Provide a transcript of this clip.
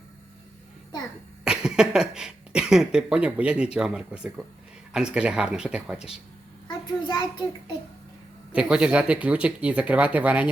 Так. Ти поняв, бо я нічого, Маркусику. А ну скажи гарно, що ти хочеш? Хочу взяти. Ти хочеш взяти ключик і закривати варення?